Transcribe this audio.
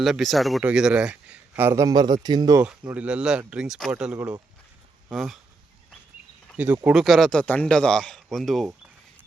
ಎಲ್ಲ ಬಿಸಾಡ್ಬಿಟ್ಟು ಹೋಗಿದ್ದಾರೆ ಅರ್ಧಂಬರ್ಧ ತಿಂದು. ನೋಡಿ, ಇಲ್ಲೆಲ್ಲ ಡ್ರಿಂಕ್ಸ್ ಬಾಟಲ್ಗಳು. ಇದು ಕುಡುಕರಥ ತಂಡದ ಒಂದು.